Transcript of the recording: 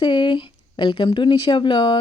Welcome to Nisha vlog.